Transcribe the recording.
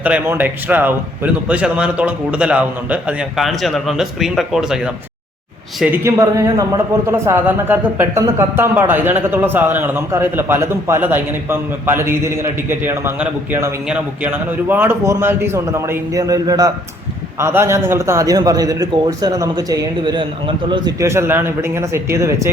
എത്ര amount extra ആവും, ഒരു 30% കൂടുതലാവുന്നുണ്ട്. അത് ഞാൻ കാണിച്ചു തന്നിട്ടുണ്ട് സ്ക്രീൻ റെക്കോർഡ് സഹിതം. ശരിക്കും പറഞ്ഞു കഴിഞ്ഞാൽ നമ്മുടെ പോലത്തുള്ള സാധാരണക്കാർക്ക് പെട്ടെന്ന് കത്താൻ പാടാ ഇതണക്കത്തുള്ള സാധനങ്ങൾ. നമുക്കറിയത്തില്ല, പലതും പലതാ. ഇങ്ങനെ ഇപ്പം പല രീതിയിൽ ഇങ്ങനെ ടിക്കറ്റ് ചെയ്യണം, അങ്ങനെ ബുക്ക് ചെയ്യണം, ഇങ്ങനെ ബുക്ക് ചെയ്യണം, അങ്ങനെ ഒരുപാട് ഫോർമാലിറ്റീസ് ഉണ്ട് നമ്മുടെ ഇന്ത്യൻ റെയിൽവേയുടെ. അതാ ഞാൻ നിങ്ങളുടെ അടുത്ത് ആദ്യമേ പറഞ്ഞു, ഇതിനൊരു കോഴ്സ് തന്നെ നമുക്ക് ചെയ്യേണ്ടി വരും. അങ്ങനത്തെ ഉള്ള സിറ്റുവേഷനിലാണ് ഇവിടെ ഇങ്ങനെ സെറ്റ് ചെയ്ത് വെച്ചേ.